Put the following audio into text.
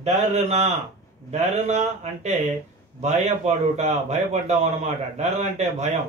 డర్నా, డర్నా అంటే భయపడుట, భయపడ్డం అనమాట. డర్ అంటే భయం.